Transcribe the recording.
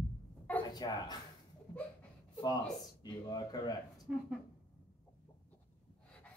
A cat. False. You are correct.